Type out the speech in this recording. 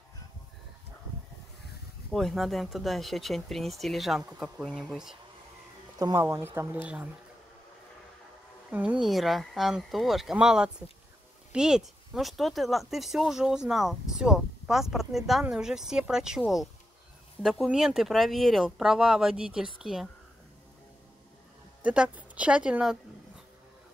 Ой, надо им туда еще что-нибудь принести, лежанку какую-нибудь. То мало у них там лежанок. Мира, Антошка, молодцы. Петь, ну что ты, ты все уже узнал. Все, паспортные данные уже все прочел. Документы проверил, права водительские. Ты так тщательно.